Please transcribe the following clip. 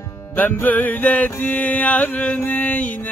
Ben böyle diyarı.